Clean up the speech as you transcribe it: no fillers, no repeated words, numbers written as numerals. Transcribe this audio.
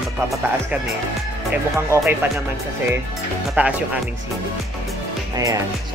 Magpapataas kami. Eh mukhang okay pa naman kasi mataas yung aming ceiling. Ayan.